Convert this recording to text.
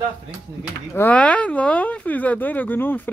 Da frente, ninguém liga. Ah, não, filho, é doido, eu não.